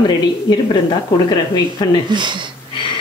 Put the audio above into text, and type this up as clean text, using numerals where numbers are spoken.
Ready. இரு பிருந்தா, கொடுக்குறேன், wait பண்ணு.